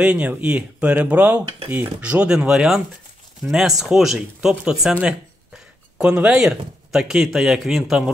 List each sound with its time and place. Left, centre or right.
0.0 s a man's voice: centre
5.9 s a man's voice: centre